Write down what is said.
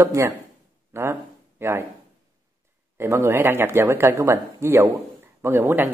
Nha. Đó, rồi thì mọi người hãy đăng nhập vào cái kênh của mình. Ví dụ mọi người muốn đăng.